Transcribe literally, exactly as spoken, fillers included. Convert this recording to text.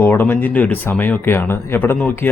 കോടമഞ്ഞിന്റെ ഒരു സമയമൊക്കെയാണ്. എവിടെ നോക്കിയാലും.